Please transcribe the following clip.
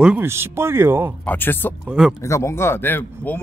얼굴이 시뻘개요. 아, 취했어? 그러니까 뭔가 내 몸을.